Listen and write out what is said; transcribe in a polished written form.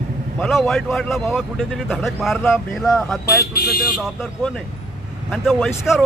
मला वाईट वाटलं बाबा, कुठेतरी धडक मारला, मेला, हातपाय तुटले, तेव्हा जबाबदार कोण आहे? आणि त्या वयस्कर.